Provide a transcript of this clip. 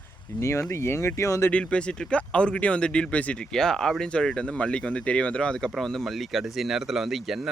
நீ வந்து எங்கிட்டயும் வந்து டீல் பேசிகிட்டு இருக்க, அவர்கிட்டயும் வந்து டீல் பேசிகிட்டு இருக்கியா அப்படின்னு சொல்லிட்டு வந்து மல்லிக்கு வந்து தெரிய வந்துடும். அதுக்கப்புறம் வந்து மல்லி கடைசி நேரத்தில் வந்து என்ன